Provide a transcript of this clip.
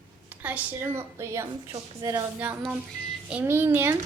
Aşırı mutluyum. Çok güzel olacağından eminim.